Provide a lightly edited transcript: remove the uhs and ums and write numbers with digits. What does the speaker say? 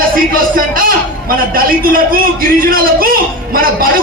సీట్లు వస్తాయంట. మన దళితులకు, గిరిజనులకు, మన బడుగు.